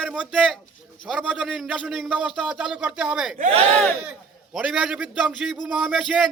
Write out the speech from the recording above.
মধ্যে সর্বজনীন রেশনিং ব্যবস্থা চালু করতে হবে। পরিবেশ বিধ্বংসী বোমা মেশিন।